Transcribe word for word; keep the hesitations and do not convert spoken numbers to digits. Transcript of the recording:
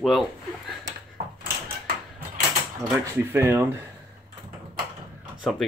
Well, I've actually found something.